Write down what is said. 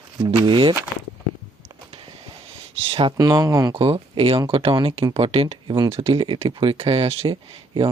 2-এর 7 নং অঙ্ক। এই অঙ্কটা অনেক ইম্পর্টেন্ট এবং জটিল, এটি পরীক্ষায় আসে। এই।